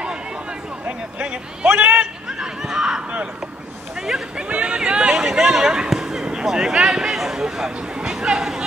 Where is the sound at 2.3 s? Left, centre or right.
Centre.